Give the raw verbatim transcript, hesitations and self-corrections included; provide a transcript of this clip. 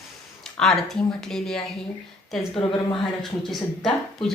आरती म्हटलेली आहे. त्याचबरोबर महालक्ष्मीची सुद्धा पूजा.